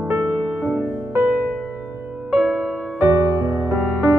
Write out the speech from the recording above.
(no speech)